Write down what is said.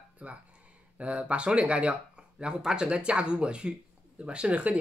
对吧？把首领干掉，然后把整个家族抹去，对吧？甚至和你。